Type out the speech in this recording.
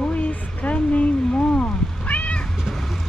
Who is coming more?